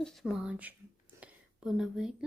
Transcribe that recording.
Смачно. Бо не видно.